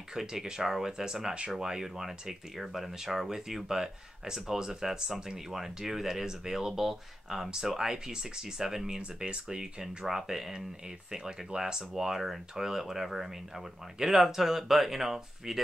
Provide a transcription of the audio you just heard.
Could take a shower with this. I'm not sure why you would want to take the earbud in the shower with you, but I suppose if that's something that you want to do, that is available. So IP67 means that basically you can drop it in a thing like a glass of water and toilet, whatever. I mean, I wouldn't want to get it out of the toilet, but you know, if you did.